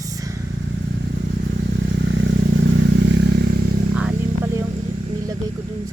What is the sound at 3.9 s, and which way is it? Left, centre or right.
Vehicle, centre.